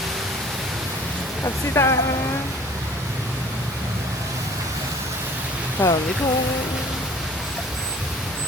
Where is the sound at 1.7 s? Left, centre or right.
Left.